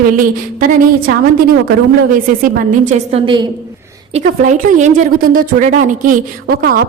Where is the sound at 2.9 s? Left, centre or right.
Right.